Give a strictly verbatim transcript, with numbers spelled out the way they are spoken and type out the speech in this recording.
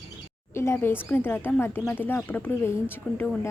ఇలా వేసుకున్న తర్వాత మధ్య మధ్యలో అప్పుడప్పుడు వేయించుకుంటూ ఉండాలి.